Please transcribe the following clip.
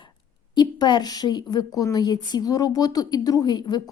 І перший виконує цілу роботу, і другий виконує.